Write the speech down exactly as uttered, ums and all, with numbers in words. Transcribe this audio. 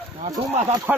ငါတို့မှသာထွက်။